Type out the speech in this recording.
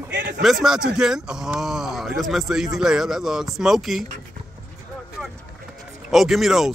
Mismatch again. Oh, he just missed the easy layup. That's all. Smoky. Oh, give me those.